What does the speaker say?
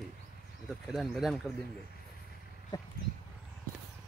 नहीं तो खेदान मैदान कर देंगे।